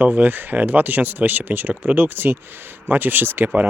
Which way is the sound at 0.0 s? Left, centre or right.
Right.